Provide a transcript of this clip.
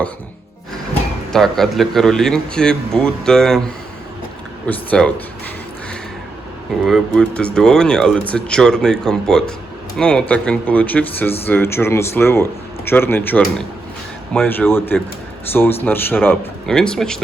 Пахне. Так, а для Каролінки буде ось це от. Ви будете здивовані, але це чорний компот. Ну, отак він получився з чорносливу. Чорний-чорний. Майже от як соус наршараб. Ну, він смачний.